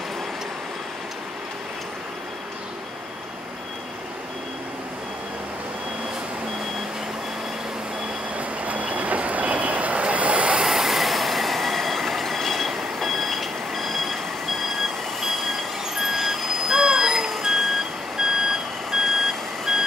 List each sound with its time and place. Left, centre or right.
8.4 s vehicle: right
10.6 s train: centre
16.0 s vehicle: centre
18.1 s reversing beeps: centre
19.0 s reversing beeps: centre